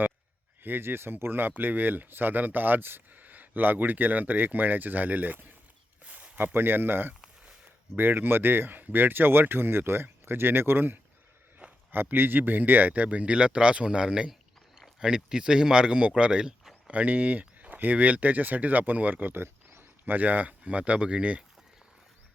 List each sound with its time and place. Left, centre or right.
0.6 s speech: right
3.2 s speech: right
6.1 s a sound: right
6.4 s speech: right
11.6 s a sound: right
12.1 s speech: right
16.9 s speech: right
19.4 s a sound: right
20.1 s speech: right